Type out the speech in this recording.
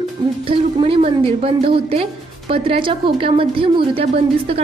विठ्ठल रुक्मिणी मंदिर बंद होते. पत्र्याच्या खोक्यामध्ये मूर्त्या बंदिस्त.